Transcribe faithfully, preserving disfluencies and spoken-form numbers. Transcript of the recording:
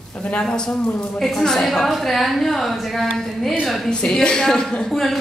Lo que nos ha dado son muy, muy buenos Esto nos ha consejos. Llevado tres años llegar a entenderlo. Al principio Sí. era una.